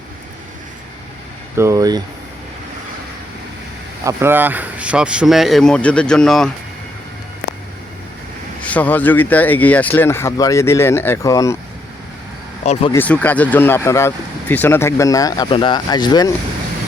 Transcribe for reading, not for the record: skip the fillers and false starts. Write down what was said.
তো আপনারা সবসময় এই মসজিদের জন্য সহযোগিতা এগিয়ে আসলেন, হাত বাড়িয়ে দিলেন। এখন অল্প কিছু কাজের জন্য আপনারা পিছনে থাকবেন না, আপনারা আসবেন।